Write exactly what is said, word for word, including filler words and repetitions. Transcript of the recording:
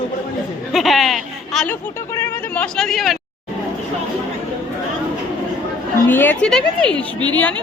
হ্যাঁ, আলু ফুটো করে এর মধ্যে মশলা দিয়ে বানিয়ে নিয়েছি, দেখেছিস বিরিয়ানি।